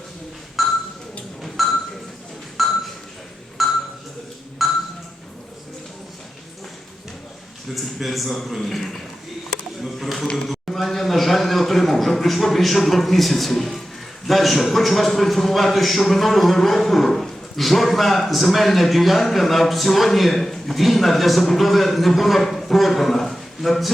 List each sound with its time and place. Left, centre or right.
0.6 s ping: centre
7.8 s a man's voice: centre
9.8 s a sound: centre
14.3 s a man's voice: centre